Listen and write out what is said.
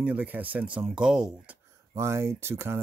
Menelik had sent some gold, right, to kind